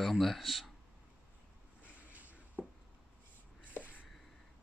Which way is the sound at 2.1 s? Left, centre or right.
Right.